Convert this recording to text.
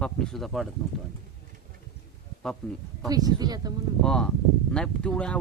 पापणी सुद्धा पाडत नव्हतो आम्ही. पापणी पैसे दिले तर म्हणून. हा, नाही तेवढ्या.